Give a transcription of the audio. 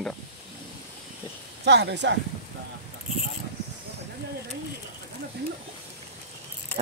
Sah, deh, sah.